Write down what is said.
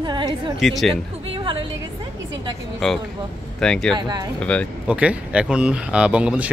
Kitchen খুবই ভালো লেগেছে, কিচেনটাকে মিস করব। Thank you, bye. ওকে, এখন বঙ্গবন্ধু।